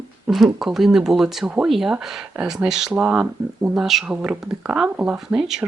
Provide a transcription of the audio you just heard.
Коли не було цього, я знайшла у нашого виробника Love Nature.